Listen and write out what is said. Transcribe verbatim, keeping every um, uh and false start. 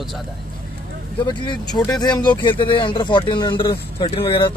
ज़्यादा है। जब एक्चुअली छोटे थे हम लोग खेलते थे under fourteen under thirteen वगैरह।